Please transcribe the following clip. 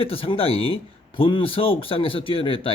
상당히 본서 옥상에서 뛰어내렸다.